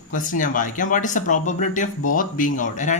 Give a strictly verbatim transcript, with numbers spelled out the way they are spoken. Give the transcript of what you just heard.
Question ഞാൻ വായിക്കാം. What is the probability of both being odd?